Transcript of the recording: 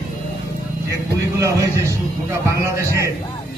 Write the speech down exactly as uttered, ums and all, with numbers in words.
যে গুলিগুলো হয়েছে গোটা বাংলাদেশের।